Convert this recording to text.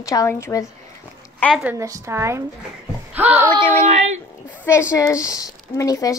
Challenge with Evan this time. But we're doing fizzers, mini fizzers.